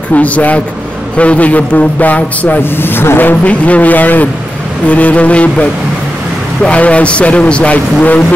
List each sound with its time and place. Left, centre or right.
0.1 s a man's voice: left
2.8 s a man's voice: left